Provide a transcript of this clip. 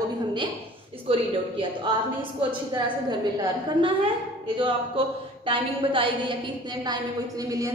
भी हमने इसको रीड आउट किया। तो आपने इसको अच्छी तरह से घर में लर्न करना है। ये जो आपको टाइमिंग बताई गई है कि इतने टाइम में वो इतने मिलियन।